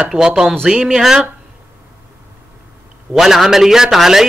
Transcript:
وتنظيمها والعمليات عليها.